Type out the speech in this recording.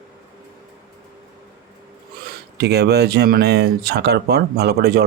ঠিক এবার যে মানে ছাঁকার পর ভালো করে জল।